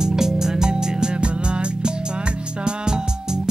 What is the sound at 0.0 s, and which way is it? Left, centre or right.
Music, centre.